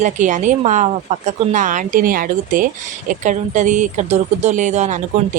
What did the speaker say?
అని మా పక్కకున్న ఆంటీని అడిగితే ఎక్కడుంటుంది, ఇక్కడ దొరుకుద్దో లేదో అని అనుకుంటే.